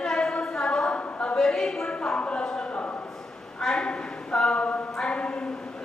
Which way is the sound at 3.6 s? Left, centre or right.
Centre.